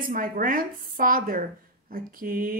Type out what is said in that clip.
My grandfather. Aqui.